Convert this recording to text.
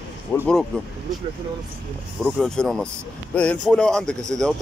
والبروكلو؟ البروكلو 2000 ونص. بروكلو 2000 ونص. باهي الفولة عندك يا سيدي.